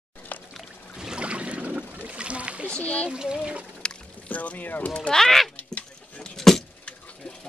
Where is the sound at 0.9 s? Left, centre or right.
Centre.